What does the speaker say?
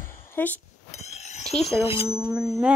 His teeth are.